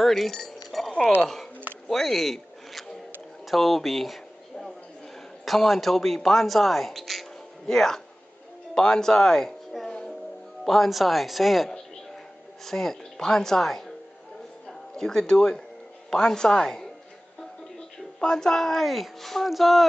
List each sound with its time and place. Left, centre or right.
0.0 s clink: centre
1.2 s speech: centre
1.9 s a sound: centre
5.4 s speech: centre
9.8 s music: centre
10.6 s a woman's voice: centre